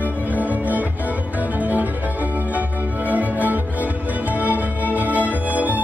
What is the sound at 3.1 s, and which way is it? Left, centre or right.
Music, right.